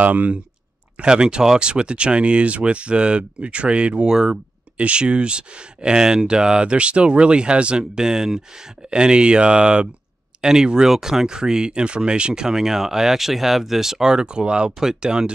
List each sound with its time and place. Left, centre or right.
0.0 s speech: right
0.9 s speech: right
4.7 s speech: right
12.4 s speech: centre
14.1 s speech: right